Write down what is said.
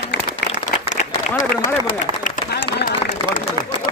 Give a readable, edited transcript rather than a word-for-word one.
மாலை போடுங்க, மாலை போடுங்க.